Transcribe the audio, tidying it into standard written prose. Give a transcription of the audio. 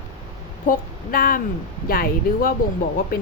พกด้ามใหญ่หรือว่าบ่งบอกว่าเป็น